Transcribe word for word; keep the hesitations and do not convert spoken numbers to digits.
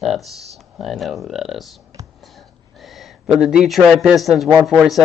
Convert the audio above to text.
That's, I know who that is. For the Detroit Pistons, one forty-seven.